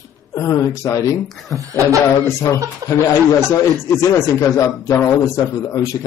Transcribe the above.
Exciting. And so, I mean, so it's interesting because I've done all this stuff with OSHA.